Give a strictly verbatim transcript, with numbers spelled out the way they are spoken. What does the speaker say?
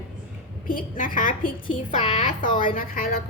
พริกนะคะพริกชี้ฟ้าซอยนะคะแล้ว